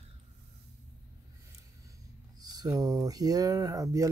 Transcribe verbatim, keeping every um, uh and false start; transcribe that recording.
So here Abia.